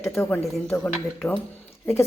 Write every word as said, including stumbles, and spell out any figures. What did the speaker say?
ತೊಗೊಂಡಿದ್ದೀನಿ. ತೊಗೊಂಡುಬಿಟ್ಟು ಅದಕ್ಕೆ.